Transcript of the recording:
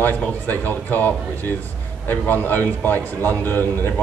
Nice multi-stakeholder co-op, which is everyone that owns bikes in London and everyone.